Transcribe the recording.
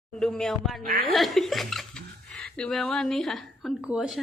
ดูแมวบ้านนี้ ดูแมวบ้านนี้ค่ะ มันกลัวฉัน